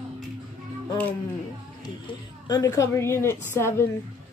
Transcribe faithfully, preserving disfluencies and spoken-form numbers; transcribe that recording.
Um, Undercover Unit seven.